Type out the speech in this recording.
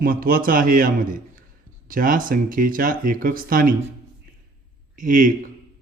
महत्त्वाचं आहे यामध्ये, ज्या संख्येच्या एकक स्थानी 1.